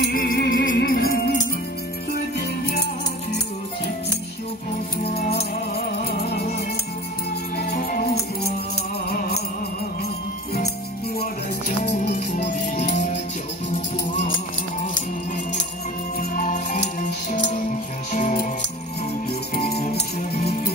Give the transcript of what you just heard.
做阵掠著一支小雨伞，我来照顾你，你来照顾我。虽然双人行相，拄著风雨这呢。